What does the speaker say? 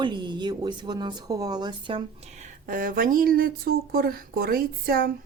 Олії, ось вона сховалася, ванільний цукор, кориця.